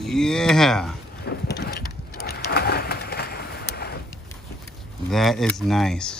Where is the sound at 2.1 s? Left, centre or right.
Left.